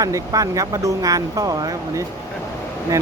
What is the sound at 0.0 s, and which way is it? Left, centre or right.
Speech, right.